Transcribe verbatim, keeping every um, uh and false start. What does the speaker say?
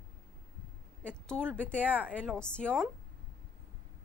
الطول بتاع العصيان.